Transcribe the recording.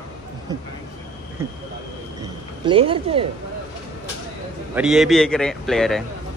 Player છે। और ये भी एक प्लेयर है।